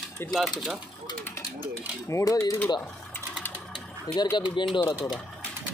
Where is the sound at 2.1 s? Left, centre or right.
Left.